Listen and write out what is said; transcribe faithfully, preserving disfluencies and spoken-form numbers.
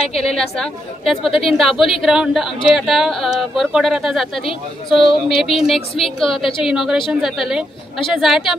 केलेले आसा. त्याच पद्दतीन दाबोली ग्रावंड आमचे आतां वर्क ऑर्डर आतां जातली, so may be next week तेचें इनॉग्रेशन जातलें. अशें जायते.